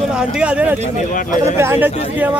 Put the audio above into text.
అందుకే అదే నచ్చింది. అతను ఫ్యాంటసీ గేమ్.